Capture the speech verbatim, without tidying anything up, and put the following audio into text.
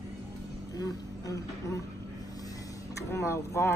Mm, mm, mm. Oh my God.